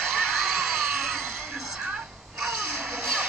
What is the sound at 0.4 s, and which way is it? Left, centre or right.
Screaming, centre.